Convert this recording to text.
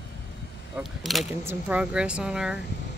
Okay. Making some progress on our